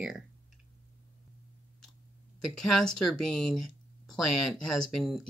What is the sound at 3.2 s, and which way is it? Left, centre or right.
Speech, centre.